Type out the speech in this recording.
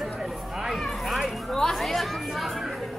Nej, nej.